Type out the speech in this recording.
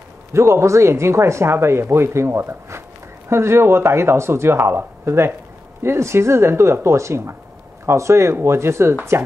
如果不是眼睛快瞎的，也不会听我的。那就我打胰岛素就好了，对不对？因为其实人都有惰性嘛，好，所以我就是讲。